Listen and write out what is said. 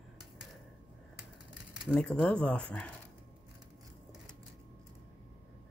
Make a love offer.